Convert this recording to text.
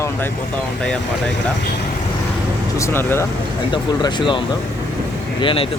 ఉంటాయి, పోతూ ఉంటాయి అన్నమాట. ఇక్కడ చూస్తున్నారు కదా ఎంత ఫుల్ రష్గా ఉందో. బిర్యానీ అయితే.